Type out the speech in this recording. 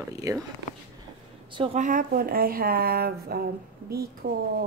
You. So, kahapon I have biko.